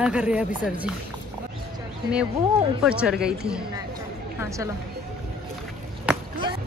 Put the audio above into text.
क्या कर रहे हैं अभी सर जी? मैं वो ऊपर चढ़ गई थी। हाँ चलो।